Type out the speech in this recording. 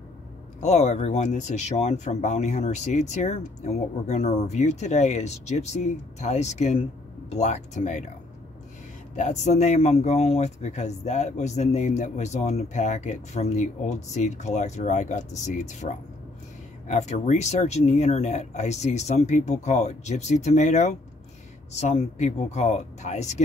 Hello everyone, this is Sean from Bounty Hunter Seeds here, and what we're going to review today is Gypsy Tyskin Black Tomato. That's the name I'm going with because that was the name that was on the packet from the old seed collector I got the seeds from. After researching the internet, I see some people call it Gypsy Tomato, some people call it Thai Skin.